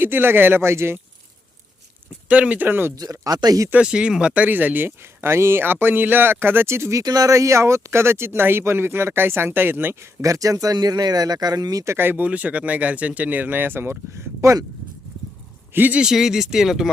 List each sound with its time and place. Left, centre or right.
0.0 s speech: right
2.2 s speech: centre
2.9 s speech: right
3.7 s speech: centre; by 7.0 s right
7.0 s speech: right
10.8 s speech: right
11.9 s speech: right
15.7 s speech: right
16.0 s speech: centre